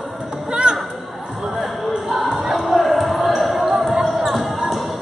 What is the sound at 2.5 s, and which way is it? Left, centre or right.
Basketball bounce, centre.